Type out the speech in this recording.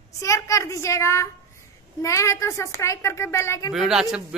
Share कर दीजिएगा, नए हैं तो सब्सक्राइब करके बेल आइकन।